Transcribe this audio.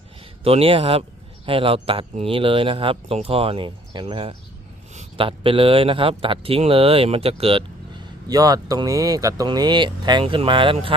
ตัวนี้ครับให้เราตัดอย่างนี้เลยนะครับ ตรงข้อนี่เห็นไหมฮะ ตัดไปเลยนะครับ ตัดทิ้งเลย มันจะเกิด ยอดตรงนี้กับตรงนี้แทงขึ้นมาด้านข้าง